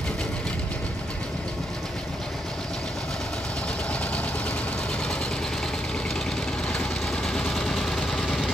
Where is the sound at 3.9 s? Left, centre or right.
Left.